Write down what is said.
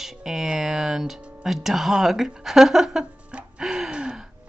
And a dog.